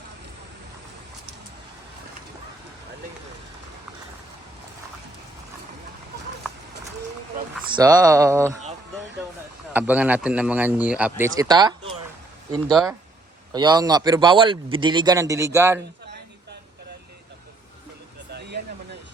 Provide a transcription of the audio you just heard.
So, abangan natin ang mga new updates. Ito? Indoor? Kaya nga, pero bawal diligan ng diligan.